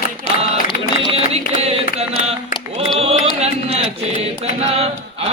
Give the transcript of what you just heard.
ಆಗುನಿಯ ನಿಕೇತನ, ಓ ನನ್ನ ಚೇತನ.